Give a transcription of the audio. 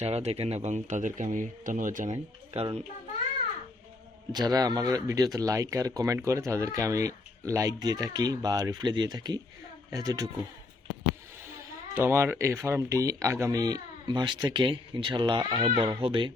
যারা দেখেন এবং তাদেরকে আমি ধন্যবাদ জানাই, কারণ যারা আমার ভিডিওতে লাইক আর কমেন্ট করে তাদেরকে আমি লাইক দিয়ে থাকি বা রিপ্লাই দিয়ে থাকি, এতটুকু। তো আমার এই ফার্মটি আগামী মাস থেকে ইনশাল্লাহ আরও বড় হবে।